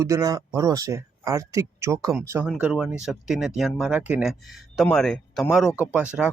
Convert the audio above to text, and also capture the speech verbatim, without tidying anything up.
ખુદના ભરોસે આર્થિક જોખમ સહન કરવાની શક્તિને ધ્યાનમાં રાખીને તમારે તમારો કપાસ.